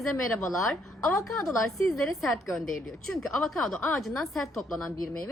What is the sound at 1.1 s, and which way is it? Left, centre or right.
Speech, left.